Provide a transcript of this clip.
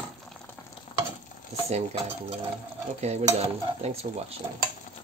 The same guy from there. Okay, we're done. Thanks for watching.